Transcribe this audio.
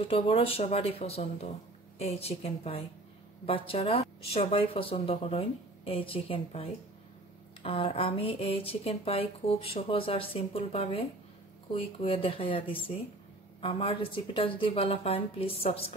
ছোট বড় সবারই পছন্দ এই চিকেন পাই, বাচ্চারা সবাই পছন্দ করেন এই চিকেন পাই। আর আমি এই চিকেন পাই খুব সহজ আর সিম্পলভাবে কুইক ওয়ে দেখাইয়া দিছি। আমার রেসিপিটা যদি ভালো পান, প্লিজ সাবস্ক্রাইব।